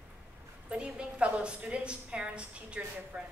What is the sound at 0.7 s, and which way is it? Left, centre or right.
A woman's voice, right.